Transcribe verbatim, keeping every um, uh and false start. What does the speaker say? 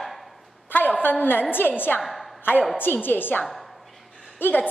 它有分能见相，还有境界相。一个。